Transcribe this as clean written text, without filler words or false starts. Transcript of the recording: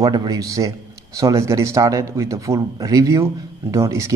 Whatever you say. So let's get started with the full review. Don't skip.